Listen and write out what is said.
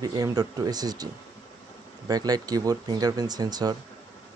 M.2 SSD, backlight keyboard, fingerprint sensor.